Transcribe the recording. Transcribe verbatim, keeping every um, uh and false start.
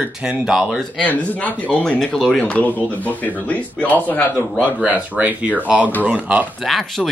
ten dollars, and this is not the only Nickelodeon Little Golden Book they've released. We also have the Rugrats right here, all grown up. It's actually